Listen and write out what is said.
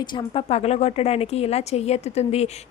చెంప పగలగొట్టడానికి ఇలా చెయ్యెత్తుతుంది.